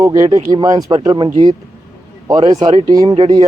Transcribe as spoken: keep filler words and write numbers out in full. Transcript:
گیٹ حکیمہ، انسپکٹر منجیت اور ایہہ ساری ٹیم جیہڑی ہے۔